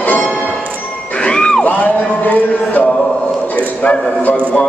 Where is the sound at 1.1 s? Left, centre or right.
Centre.